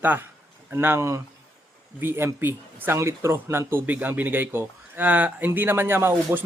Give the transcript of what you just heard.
Ng VMP. 1 litro ng tubig ang binigay ko. Hindi naman niya maubos.